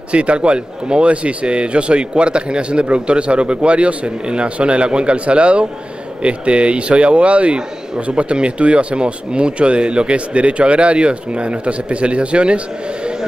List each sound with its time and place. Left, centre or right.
0.1 s speech: right